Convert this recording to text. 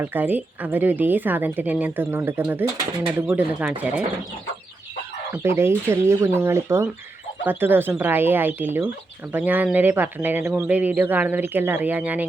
ആൾക്കാർ അവരും ഇതേ സാധനത്തിന് തന്നെയാണ് തിന്നുകൊണ്ടിരിക്കുന്നത്. ഞാനതും കൂടി ഒന്ന് കാണിച്ചു തരാം. അപ്പോൾ ഇതേ ഈ ചെറിയ കുഞ്ഞുങ്ങളിപ്പം 10 ദിവസം പ്രായമേ ആയിട്ടുള്ളൂ. അപ്പോൾ ഞാൻ അന്നേരം പറഞ്ഞിട്ടുണ്ടായിരുന്നു, എന്റെ മുമ്പേ വീഡിയോ കാണുന്നവർക്കെല്ലാം അറിയാം ഞാൻ.